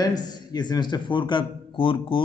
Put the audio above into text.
Friends, ये semester 4 का core.